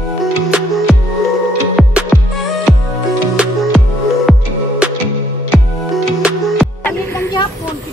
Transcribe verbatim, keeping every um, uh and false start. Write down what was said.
Lang gyapon.